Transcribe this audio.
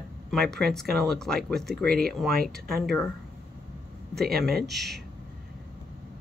My print's going to look like with the gradient white under the image.